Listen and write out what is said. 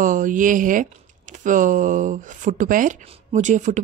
ये है फुटवेयर। मुझे।